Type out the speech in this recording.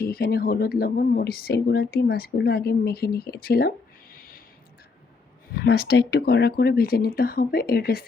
এখানে হলুদ, লবণ, মরিচের গুঁড়া দিয়ে মাছগুলো আগে মেখে নিয়েছিলাম। মাছটা একটু কড়া করে ভেজে নিতে হবে। এর।